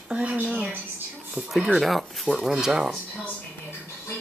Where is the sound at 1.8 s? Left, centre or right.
Centre.